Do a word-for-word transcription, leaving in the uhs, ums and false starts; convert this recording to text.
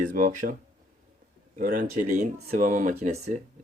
Bu akşam. Ören Çelik'in sıvama makinesi.